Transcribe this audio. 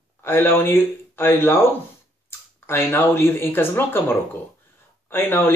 I now live in Casablanca, Morocco. I now.